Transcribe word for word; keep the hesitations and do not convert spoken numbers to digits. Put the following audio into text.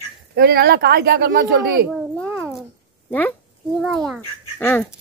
எப்படி நல்லா காது கேட்குற மாதிரி சொல்றி. ஆ? சிவாயா. ஆ.